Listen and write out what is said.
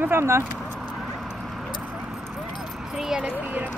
Fram då? 3 eller 4.